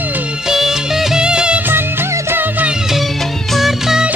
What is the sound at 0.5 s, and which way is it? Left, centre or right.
Music of bollywood, centre.